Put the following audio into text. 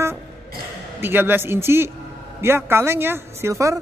13 inci, dia kaleng ya, silver.